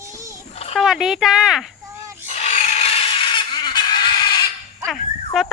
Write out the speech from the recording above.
สวัสดีจ้า เรา